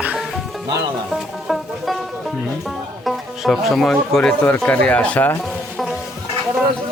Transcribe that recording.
সবসময় করে তরকারি আসা।